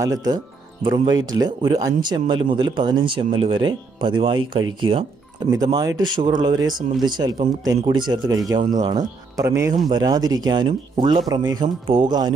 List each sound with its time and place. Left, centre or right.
0.0 s speech: centre
5.5 s speech: centre